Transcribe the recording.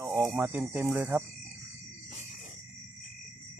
เอาออกมาเต็มๆเลยครับ